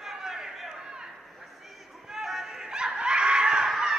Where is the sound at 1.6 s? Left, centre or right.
Centre.